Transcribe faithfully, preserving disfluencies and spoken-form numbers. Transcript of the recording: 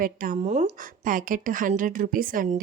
పెట్టాము. Packet hundred rupees అండి.